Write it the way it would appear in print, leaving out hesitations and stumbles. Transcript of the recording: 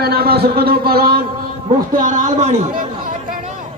انعام حاصل ڪندو پهلوان مختيار عالماڻي.